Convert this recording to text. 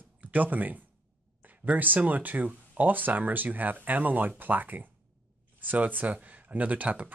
Dopamine. Very similar to Alzheimer's, you have amyloid plaquing. So it's another type of